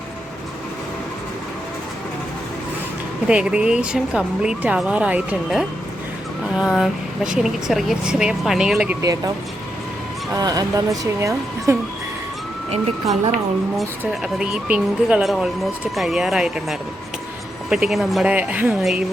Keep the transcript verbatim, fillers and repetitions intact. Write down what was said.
ഇത് ഏകദേശം കംപ്ലീറ്റ് ആവാറായിട്ടുണ്ട്. പക്ഷേ എനിക്ക് ചെറിയ ചെറിയ പണികൾ കിട്ടി കേട്ടോ. എന്താണെന്ന് വെച്ച് കഴിഞ്ഞാൽ എന്റെ കളർ ഓൾമോസ്റ്റ്, അതായത് ഈ pink colour almost കഴിയാറായിട്ടുണ്ടായിരുന്നു. അപ്പോഴത്തേക്കും നമ്മുടെ ഈ